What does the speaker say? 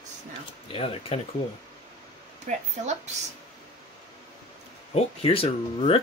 Now. Yeah, they're kind of cool. Brett Phillips. Oh, here's a rookie.